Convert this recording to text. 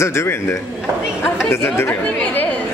No durian there. There's no durian. I think it is.